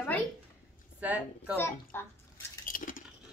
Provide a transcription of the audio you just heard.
Ready? Set, go. Set.